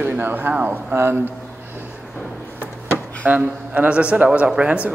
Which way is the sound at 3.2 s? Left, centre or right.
Right.